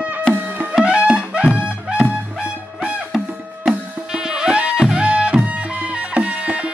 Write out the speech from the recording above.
(no speech)